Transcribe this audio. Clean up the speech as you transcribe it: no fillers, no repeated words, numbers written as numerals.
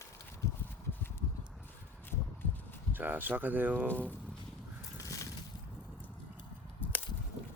자, 수확하세요.